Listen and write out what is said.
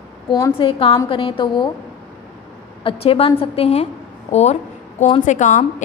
कौन से काम करें तो वो अच्छे बन सकते हैं और कौन से काम।